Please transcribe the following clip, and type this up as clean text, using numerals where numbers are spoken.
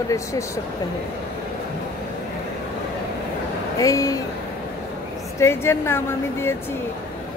শেষ সপ্তাহে। এই স্টেজের নাম আমি দিয়েছি।